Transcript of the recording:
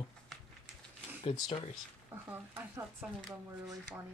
Good stories. Uh-huh. I thought some of them were really funny.